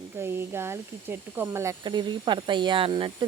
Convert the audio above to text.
ఇంకా ఈ గాలికి చెట్టు కొమ్మలు ఎక్కడ ఇరిగి పడతాయా అన్నట్టు.